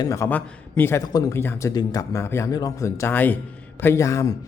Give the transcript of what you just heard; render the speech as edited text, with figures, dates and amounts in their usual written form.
หมายความว่ามีใครสักคนหนึ่งพยายามจะดึงกลับมา พยายามเรียกร้องความสนใจ พยายาม